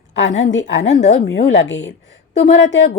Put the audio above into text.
आनंदी आनंद मिळू लागेल. तुम्हाला त्या.